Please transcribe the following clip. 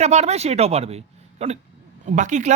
পারবে, সে এটাও পারবে, কারণ বাকি ক্লাস।